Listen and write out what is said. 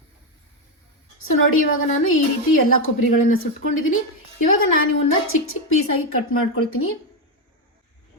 So ನೋಡಿ, ಇವಾಗ ನಾನು ಈ ರೀತಿ ಎಲ್ಲ ಕೊಬ್ಬರಿಗಳನ್ನು ಸುಟ್ಕೊಂಡಿದ್ದೀನಿ. ಇವಾಗ ನಾನು ಇವನ್ನ ಚಿಕ್ಕ ಚಿಕ್ಕ ಪೀಸಾಗಿ ಕಟ್ ಮಾಡ್ಕೊಳ್ತೀನಿ.